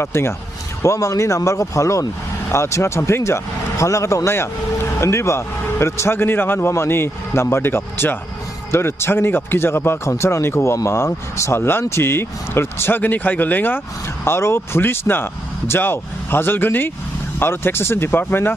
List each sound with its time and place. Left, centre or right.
0.0 s a man's voice: left